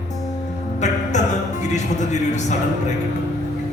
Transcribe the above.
പെട്ടെന്ന് ഗിരീഷ് പുത്തഞ്ചേരി ഒരു sudden brake ഇട്ടു.